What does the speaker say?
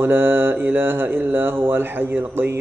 لا إله إلا هو الحي القيوم.